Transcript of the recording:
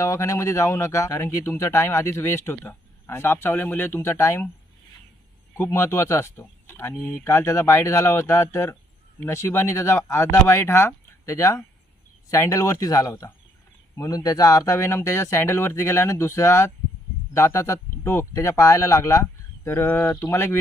दवाखान्यामध्ये जाऊ नका, कारण की तुमचा टाईम आधीच वेस्ट होतं आणि साप चावल्यामुळे तुमचा टाईम खूप महत्त्वाचा असतो. आणि काल त्याचा बाईट झाला होता, तर नशिबाने त्याचा अर्धा बाईट हा त्याच्या सँडलवरती झाला होता, म्हणून त्याचा अर्धा वेनम त्याच्या सँडलवरती गेला आणि दुसरा दाताचा टोक त्याच्या पायाला लागला. तर तुम्हाला एक.